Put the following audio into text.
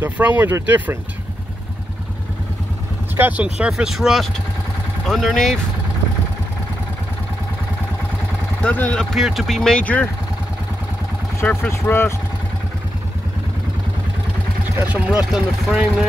The front ones are different. It's got some surface rust underneath. Doesn't appear to be major. Surface rust. It's got some rust on the frame there.